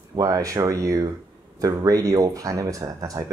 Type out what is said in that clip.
where I show you the radial planimeter that I